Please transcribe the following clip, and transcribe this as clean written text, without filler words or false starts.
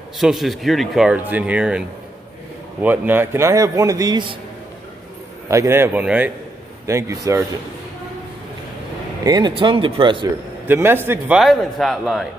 Social Security cards in here and whatnot. Can I have one of these? I can have one, right? Thank you, Sergeant. And a tongue depressor. Domestic violence hotline.